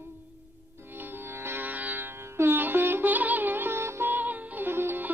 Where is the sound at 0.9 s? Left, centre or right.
Right.